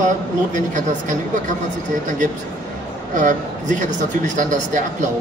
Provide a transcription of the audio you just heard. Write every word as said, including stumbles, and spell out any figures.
Notwendigkeit, dass es keine Überkapazität dann gibt, äh, sichert es natürlich dann, dass der Ablauf